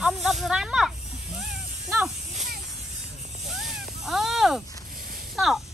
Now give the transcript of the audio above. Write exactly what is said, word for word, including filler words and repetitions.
អ៊ំដុតរ៉ាំមកណោះអឺណោ។